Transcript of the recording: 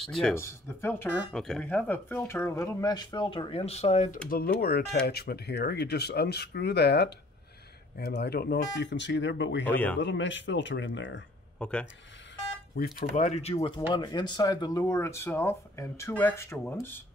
Yes, the filter. Okay. We have a filter, a little mesh filter inside the lure attachment here. You just unscrew that. And I don't know if you can see there, but we have a little mesh filter in there. Okay. We've provided you with one inside the lure itself and two extra ones.